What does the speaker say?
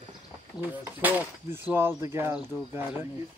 Bu soğuk bir su aldı geldi o garı.